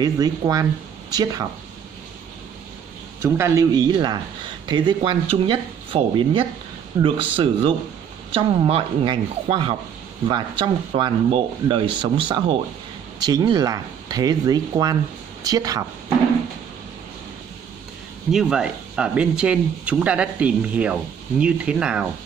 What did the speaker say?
Giới quan triết học. Chúng ta lưu ý là thế giới quan chung nhất, phổ biến nhất, được sử dụng trong mọi ngành khoa học và trong toàn bộ đời sống xã hội chính là thế giới quan triết học. Như vậy, ở bên trên chúng ta đã tìm hiểu như thế nào.